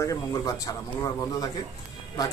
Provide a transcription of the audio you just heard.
থাকে, মঙ্গলবার ছাড়া, মঙ্গলবার বন্ধ থাকে। বাকি।